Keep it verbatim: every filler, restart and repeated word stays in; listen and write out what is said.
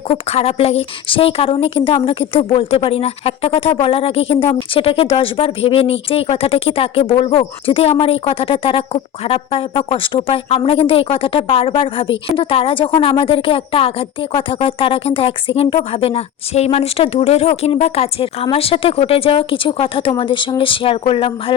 খুব খারাপ লাগে, সেই কারণে কিন্তু আমরা কিন্তু বলতে পারি না। একটা কথা বলার আগে কিন্তু আমরা সেটাকে দশবার ভেবে নিই যে এই কথাটা কি তাকে বলবো, যদি আমার এই কথাটা তারা খুব খারাপ পায় বা কষ্ট পায়। আমরা কিন্তু এই কথাটা বারবার ভাবি, কিন্তু তারা যখন আমাদেরকে একটা আঘাত দিয়ে কথা কয় তারা কিন্তু এক সেকেন্ডও ভাবে না, সেই মানুষটা দূরের হোক কিংবা কাছের। আমার সাথে ঘটে যাওয়া কিছু কথা তোমাদের সঙ্গে শেয়ার করলাম। ভালো।